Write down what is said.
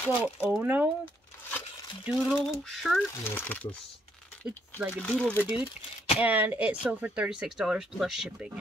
Ono doodle shirt. Yeah, put this. It's like a doodle vadoot, and it sold for $36 plus shipping.